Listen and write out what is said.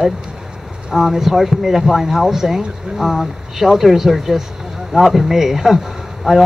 It's hard for me to find housing. Shelters are just not for me. I don't.